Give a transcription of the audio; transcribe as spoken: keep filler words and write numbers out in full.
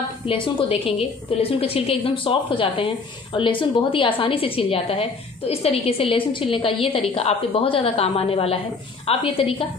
लहसुन को देखेंगे तो लहसुन के छिलके एकदम सॉफ्ट हो जाते हैं और लहसुन बहुत ही आसानी से छिल जाता है। तो इस तरीके से लहसुन छीलने का ये तरीका आपके बहुत ज़्यादा काम आने वाला है। आप ये तरीका।